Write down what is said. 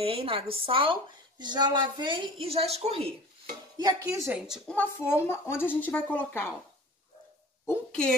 Na água e sal, já lavei e já escorri. E aqui, gente, uma forma onde a gente vai colocar, ó, um queijo.